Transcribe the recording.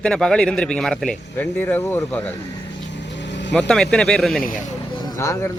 எத்தனை பகல் இருந்திருப்பீங்க மரத்திலே? 2 இரவு ஒரு பகல். மொத்தம் எத்தனை பேர் இருந்த நீங்க? நாங்கள்.